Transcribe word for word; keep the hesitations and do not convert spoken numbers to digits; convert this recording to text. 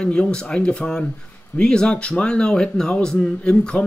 Jungs eingefahren. Wie gesagt, Schmalnau, Hettenhausen im kommenden.